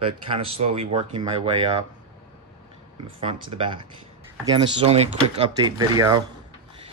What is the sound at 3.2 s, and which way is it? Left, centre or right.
Speech, centre.